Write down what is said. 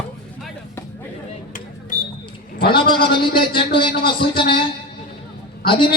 ಒಳಭಾಗದಲ್ಲಿದೆ ಚೆಂಡು ಎನ್ನುವ ಸೂಚನೆ. 18.